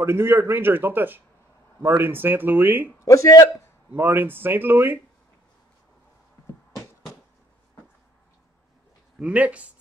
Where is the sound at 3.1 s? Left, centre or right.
Left.